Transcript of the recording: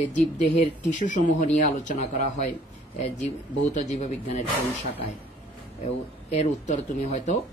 জীবদেহের টিস্যুসমূহ নিয়ে আলোচনা করা হয় ভৌত জীববিজ্ঞানের কোন শাখায়? এর উত্তর তুমি হয়তো